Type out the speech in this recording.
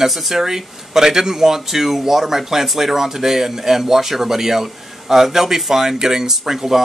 Necessary, but I didn't want to water my plants later on today and wash everybody out. They'll be fine getting sprinkled on.